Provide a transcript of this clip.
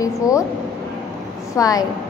3, 4, 5.